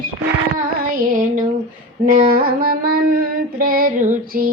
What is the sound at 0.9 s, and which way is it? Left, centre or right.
Music, right.